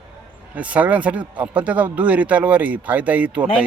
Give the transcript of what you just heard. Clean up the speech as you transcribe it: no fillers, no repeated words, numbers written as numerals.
नाही, सगळ्यांसाठी पण त्याचा दुहेरी तलवार आहे, फायदाही तोटा.